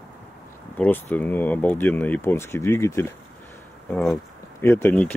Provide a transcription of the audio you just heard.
Просто, ну, обалденный японский двигатель. Это не